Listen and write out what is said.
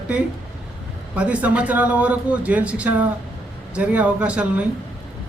10 సంవత్సరాల వరకు జైలు శిక్ష జరిగే అవకాశాలు ఉన్నాయి.